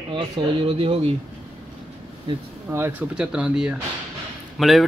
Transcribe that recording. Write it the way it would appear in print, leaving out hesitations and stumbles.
آہ 100 یورو دی ہو گئی، آہ 175 دی آ۔ مطلب۔